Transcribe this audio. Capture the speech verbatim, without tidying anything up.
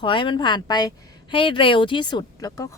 ขอให้มันผ่านไปให้เร็วที่สุดแล้วก็